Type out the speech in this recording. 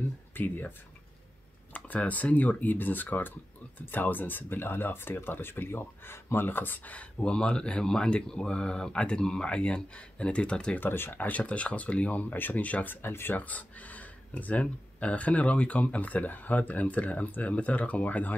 PDF. ف send your e-business card thousands، بالالاف تقدر تطرش باليوم، ما له خص وما عندك عدد معين، ان تقدر تطرش 10 أشخاص في اليوم، 20 شخص، 1000 شخص. زين، خلينا نراويكم أمثلة. هذه أمثلة، مثال رقم 1 هاي.